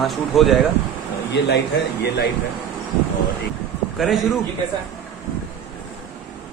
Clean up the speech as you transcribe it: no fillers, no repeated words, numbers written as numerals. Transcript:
हाँ, शूट हो जाएगा। ये लाइट है, ये लाइट है और एक करें शुरू। ये कैसा है?